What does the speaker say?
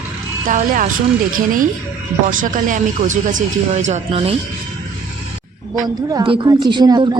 তাহলে আসুন দেখে নেই বর্ষাকালে আমি কচু গাছের কীভাবে যত্ন নেই। বন্ধুরা, দেখুন কি সুন্দর।